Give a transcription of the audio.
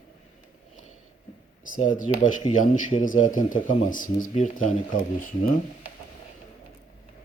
Sadece başka yanlış yere zaten takamazsınız. Bir tane kablosunu.